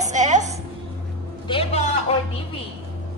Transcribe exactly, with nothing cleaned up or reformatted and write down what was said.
S S, Deva or D V.